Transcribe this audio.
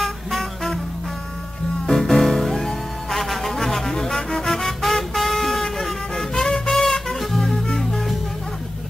(no speech)